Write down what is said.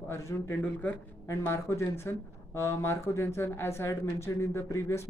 Arjun Tendulkar and Marco Jansen. Marco Jansen, as I had mentioned in the previous